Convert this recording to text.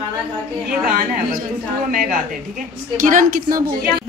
ये गाना है बस, तू और मैं गाते हैं, ठीक है? किरण कितना बोल।